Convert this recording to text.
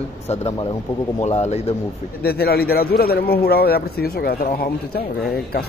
Saldrá mal. Es un poco como la ley de Murphy. Desde la literatura tenemos un jurado ya prestigioso que ha trabajado muchos años, que es el caso.